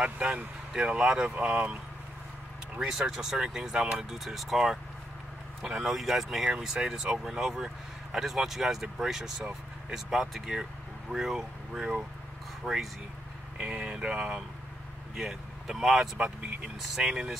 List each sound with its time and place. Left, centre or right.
0.0 s speech: centre
1.3 s speech: right
2.9 s speech: centre
4.2 s speech: centre
12.6 s speech: centre
13.6 s speech: centre